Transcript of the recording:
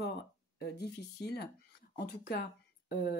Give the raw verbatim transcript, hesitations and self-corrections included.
Fort euh, difficile. En tout cas, euh,